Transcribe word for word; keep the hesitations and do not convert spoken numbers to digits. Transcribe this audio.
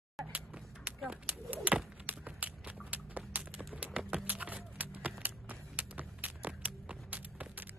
Go.